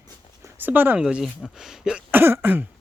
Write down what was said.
습하다는 거지.